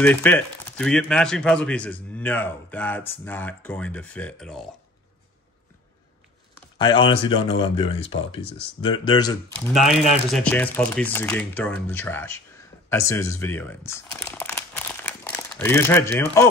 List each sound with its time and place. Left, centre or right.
0.0 s speech: centre
6.8 s speech: centre
9.7 s speech: centre
15.0 s a sound: centre